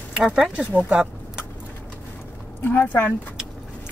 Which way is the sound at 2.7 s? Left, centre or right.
Left.